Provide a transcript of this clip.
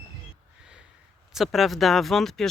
Co prawda wątpię,